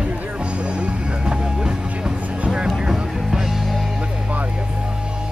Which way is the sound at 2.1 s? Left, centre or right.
Right.